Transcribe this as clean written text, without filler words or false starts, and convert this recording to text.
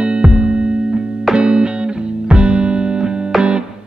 (no speech)